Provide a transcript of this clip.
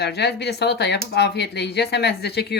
Vereceğiz. Bir de salata yapıp afiyetle yiyeceğiz. Hemen size çekiyorum.